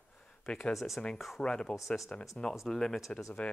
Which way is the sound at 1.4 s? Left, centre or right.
Centre.